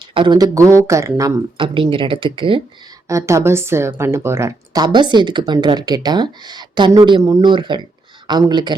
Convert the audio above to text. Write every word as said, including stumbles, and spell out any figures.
அவர் வந்து கோகர்ணம் அப்படிங்கிற இடத்துக்கு தபஸ் பண்ண போகிறார். தபஸ் எதுக்கு பண்ணுறாரு கேட்டால், தன்னுடைய முன்னோர்கள் அவங்களுக்கு.